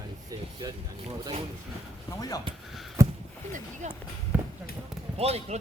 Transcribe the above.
아니 진짜 이거 지랄이야. 아니. 강훈령. 근데 네가 도환이.